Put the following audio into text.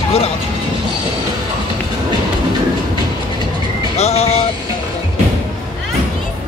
Grabe.